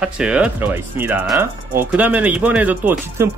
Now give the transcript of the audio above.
파츠 들어가 있습니다. 그 다음에는 이번에도 또 짙은.